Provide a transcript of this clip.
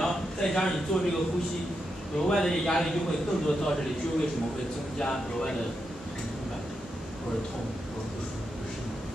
然后再加上你做这个呼吸，额外的压力就会更多到这里，就为什么会增加额外的疼痛感，或者痛或者不舒服不适。